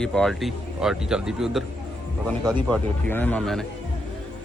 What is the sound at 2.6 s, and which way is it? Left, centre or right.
Speech, centre.